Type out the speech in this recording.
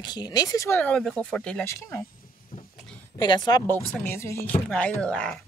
Aqui. Nem sei se vou levar o bebê conforto dele, acho que não. Pegar só a bolsa mesmo e a gente vai lá.